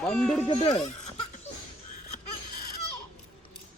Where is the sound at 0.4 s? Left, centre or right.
Centre.